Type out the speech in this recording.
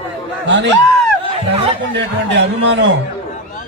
కానీ ప్రజలకు ఉండేటువంటి అభిమానం.